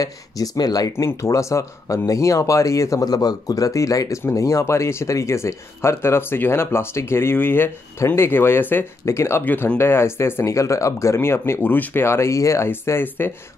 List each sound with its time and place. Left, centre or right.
0.0 s speech: left
0.9 s speech: left
9.4 s speech: left
9.8 s speech: left
12.6 s speech: left